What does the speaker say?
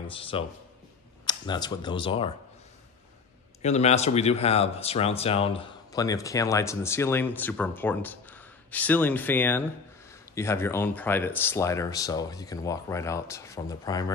So that's what those are. Here in the master, we do have surround sound, plenty of can lights in the ceiling, super important. Ceiling fan. You have your own private slider, so you can walk right out from the primary.